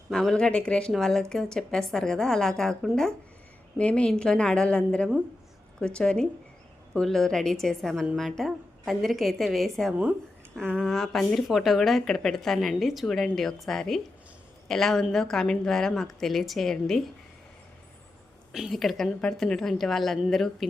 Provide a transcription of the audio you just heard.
మామూలుగా డెకరేషన్ వాళ్ళకి చెప్పేస్తారు కదా, అలా కాకుండా మేమే ఇంట్లోనే ఆడవాళ్ళందరము కూర్చొని పూలు రెడీ చేసామన్నమాట. పందిరికి అయితే వేసాము. పందిరి ఫోటో కూడా ఇక్కడ పెడతానండి, చూడండి ఒకసారి ఎలా ఉందో కామెంట్ ద్వారా మాకు తెలియచేయండి. ఇక్కడ కనపడుతున్నటువంటి వాళ్ళందరూ.